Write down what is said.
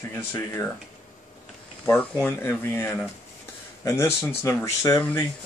You can see here, Berquin and Vienna. And this one's number 70.